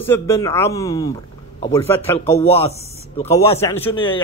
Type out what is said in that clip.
يوسف بن عمرو أبو الفتح القواس. القواس يعني شنو؟